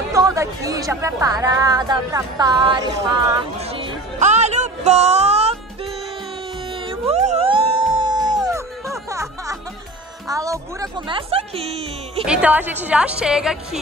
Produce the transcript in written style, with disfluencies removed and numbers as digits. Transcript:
Toda aqui já preparada pra party hard. Olha o Bob! Uhul! A loucura começa aqui. Então a gente já chega aqui.